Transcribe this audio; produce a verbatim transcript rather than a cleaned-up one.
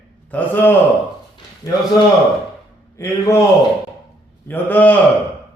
다섯, 여섯, 일곱, 여덟.